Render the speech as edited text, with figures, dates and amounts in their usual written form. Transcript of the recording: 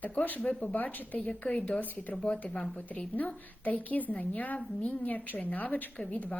Також ви побачите, який досвід роботи вам потрібно та які знання, вміння чи навички від вас.